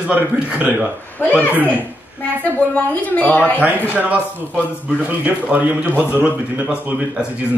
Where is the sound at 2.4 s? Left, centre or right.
Centre.